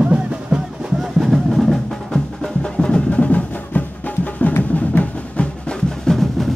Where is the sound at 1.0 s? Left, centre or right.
Centre; by 5.5 s left.